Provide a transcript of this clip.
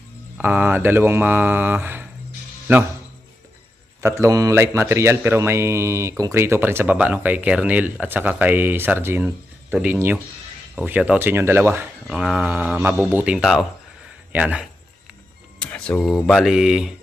Dalawang no, tatlong light material pero may konkreto pa rin sa baba, no, kay Kernel at saka kay Sergeant Todinho. O, shout out sa inyong dalawa, mga mabubuting tao. Yan. So bali.